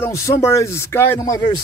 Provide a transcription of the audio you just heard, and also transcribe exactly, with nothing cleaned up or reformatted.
Somewhere in the Sky numa versão.